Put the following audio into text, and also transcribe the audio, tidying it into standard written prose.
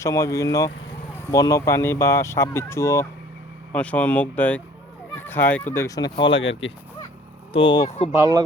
সময় বিভিন্ন বন্য প্রাণী বা সাপ বিচ্ছুও অনেক সময় মুখ দেয়, খায়, একটু দেখে শুনে খাওয়া লাগে আর কি। তো খুব ভালো লাগলো।